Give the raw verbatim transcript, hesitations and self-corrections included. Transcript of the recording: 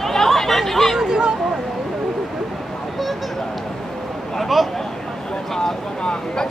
大波。